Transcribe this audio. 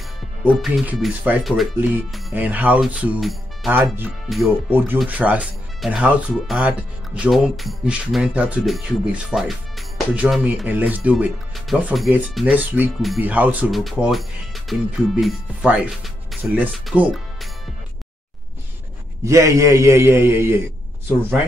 open Cubase 5 correctly and how to add your audio tracks and how to add your instrumental to the Cubase 5. So join me and let's do it. Don't forget, next week will be how to record in Cubase 5. So let's go. Yeah. So right